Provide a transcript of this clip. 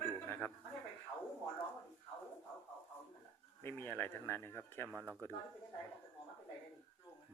ดูกนะครับ เขาเนี่ยไปเผาหมอนรองมันเผาเผาเผาเผาอยู่นั่นแหละ ไม่มีอะไรทั้งนั้นนะครับ แค่หมอนรองกระดูก ตอนนี้เป็นยังไงออกจากหมอมาเป็นไรได้นี่